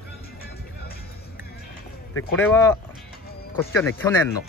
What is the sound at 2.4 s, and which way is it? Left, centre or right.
Speech, centre.